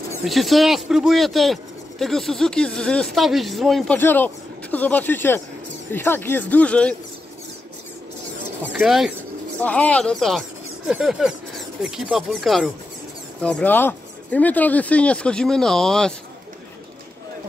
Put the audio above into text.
Wiecie co, ja spróbuję tego Suzuki zestawić z moim Pajero, to zobaczycie, jak jest duży. Okej. Aha, no tak. Ekipa Polkaru. Dobra. I my tradycyjnie schodzimy na OS.